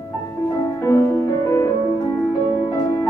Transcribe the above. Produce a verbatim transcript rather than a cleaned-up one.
(no speech)